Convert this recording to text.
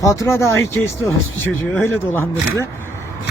Fatura dahi kesti orospu çocuğu. Öyle dolandırdı.